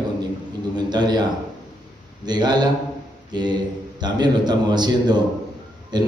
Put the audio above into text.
Con indumentaria de gala, que también lo estamos haciendo en